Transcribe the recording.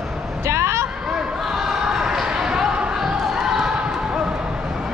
เจ้า